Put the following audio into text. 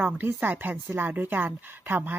ล่องที่ใส่แผ่นศิลาด้วยกันทำให้